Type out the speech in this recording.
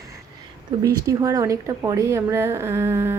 তো বৃষ্টি হওয়ার অনেকটা পরেই আমরা।